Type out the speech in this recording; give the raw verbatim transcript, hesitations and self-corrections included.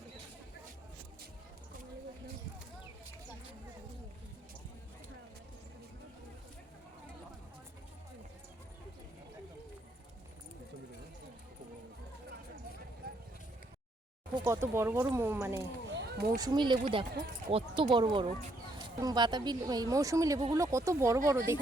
কত বড় বড় মানে মৌসুমি লেবু দেখো, কত বড় বড় বাতাবি, এই মৌসুমি লেবুগুলো কত বড় বড় দেখে।